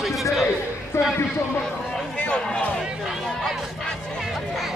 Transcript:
Today. Thank you so much.